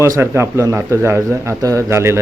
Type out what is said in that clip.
सारखं आपलं नातं आता झालेलं.